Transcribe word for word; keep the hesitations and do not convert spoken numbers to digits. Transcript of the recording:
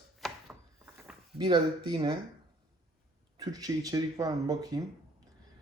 Bir adet de yine Türkçe içerik var mı bakayım.